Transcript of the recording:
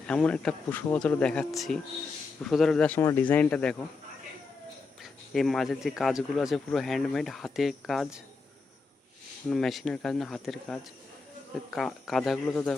এমন একটা পুষ্পপাত্র দেখাচ্ছি। পুষ্পপাত্রের জাস্ট তোমরা ডিজাইনটা দেখো, এই মাঝের যে কাজগুলো আছে পুরো হ্যান্ডমেড, হাতের কাজ, কোনো মেশিনের কাজ না, হাতের কাজ। কাঁথাগুলো তো দেখো।